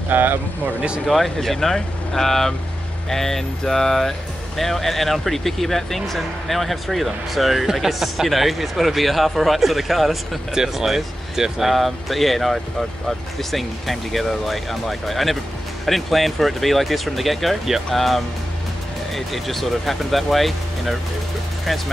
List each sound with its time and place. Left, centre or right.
0.1 s speech: right
1.0 s speech: centre
11.7 s speech: centre